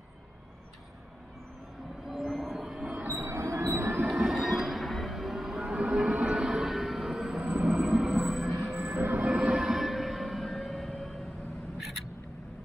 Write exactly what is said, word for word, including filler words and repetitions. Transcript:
(no speech)